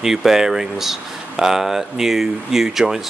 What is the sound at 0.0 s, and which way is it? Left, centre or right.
Speech, centre.